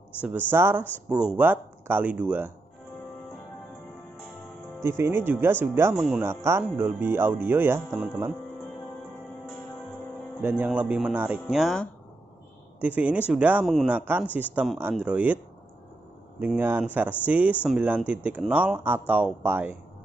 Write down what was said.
sebesar 10 watt kali 2. TV ini juga sudah menggunakan Dolby Audio ya teman-teman. Dan yang lebih menariknya, TV ini sudah menggunakan sistem Android dengan versi 9.0 atau Pie.